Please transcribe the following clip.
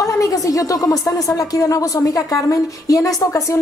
Hola amigos de YouTube, ¿cómo están? Les habla aquí de nuevo su amiga Carmen y en esta ocasión